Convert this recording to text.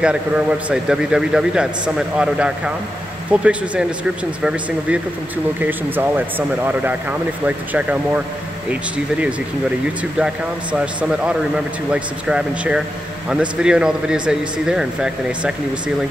Got to go to our website, www.summitauto.com. Full pictures and descriptions of every single vehicle from two locations, all at summitauto.com. And if you'd like to check out more HD videos, you can go to youtube.com/summitauto. Remember to like, subscribe, and share on this video and all the videos that you see there. In fact, in a second, you will see a link